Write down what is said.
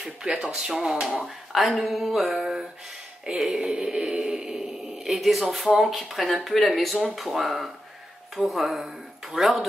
Fait plus attention à nous, et des enfants qui prennent un peu la maison pour leur.